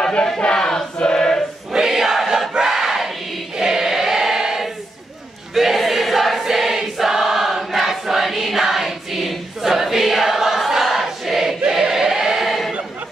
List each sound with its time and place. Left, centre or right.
0.6 s choir: centre
1.7 s choir: centre
2.5 s battle cry: centre
3.5 s choir: centre
12.4 s a sound: centre